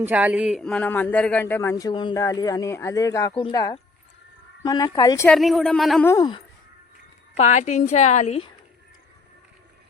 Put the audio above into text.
మనం అందరికంటే మంచిగా ఉండాలి అని. అదే కాకుండా మన కల్చర్ని కూడా మనము పాటించాలి.